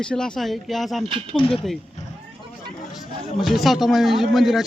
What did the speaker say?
Special असं आहे की आज आमची पंगत आहे, म्हणजे सावतामाळी मंदिराची.